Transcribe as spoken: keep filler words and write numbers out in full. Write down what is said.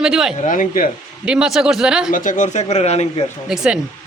মেহেদি ভাই? Running pair. ডিম বাচ্চা করছে, তাই না? বাচ্চা করছে, একবারে রানিং পেয়ার। দেখছেন।